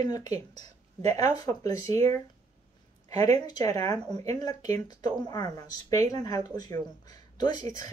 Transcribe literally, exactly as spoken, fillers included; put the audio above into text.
Innerlijk kind. De elf van plezier herinnert je eraan om innerlijk kind te omarmen. Spelen houdt ons jong. Doe eens iets.